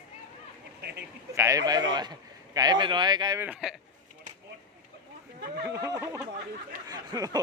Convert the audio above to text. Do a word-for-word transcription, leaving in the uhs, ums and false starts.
ไกลไปหน่อย ไกลไปหน่อยไกลไปหน่อย